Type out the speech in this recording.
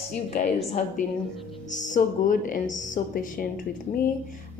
You guys have been so good and so patient with me.